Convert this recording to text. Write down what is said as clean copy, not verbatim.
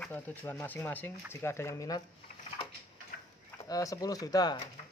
Ke tujuan masing-masing jika ada yang minat. 10 juta.